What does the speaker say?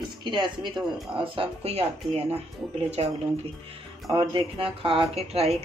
इसकी रेसिपी तो सबको ही आती है ना उबले चावलों की। और देखना खा के ट्राई।